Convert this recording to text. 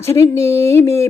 ชนิดนี้มี